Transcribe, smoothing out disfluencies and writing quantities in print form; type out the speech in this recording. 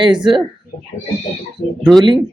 Is ruling.